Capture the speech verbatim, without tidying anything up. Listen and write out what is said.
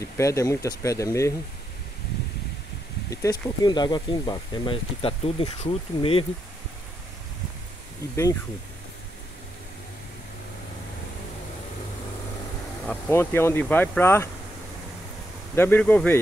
De pedra, muitas pedras mesmo. E tem esse pouquinho d'água aqui embaixo, né? Mas aqui tá tudo enxuto mesmo. E bem enxuto. A ponte é onde vai pra Delmiro Gouveia.